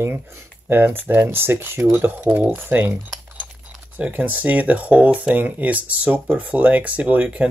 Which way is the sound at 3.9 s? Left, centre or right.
Right.